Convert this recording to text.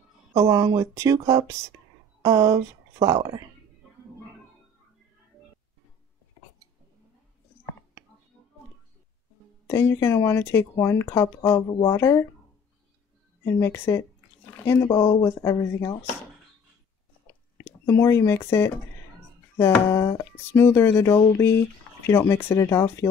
along with 2 cups of flour. Then you're going to want to take 1 cup of water and mix it in the bowl with everything else. The more you mix it, the smoother the dough will be. If you don't mix it enough, you'll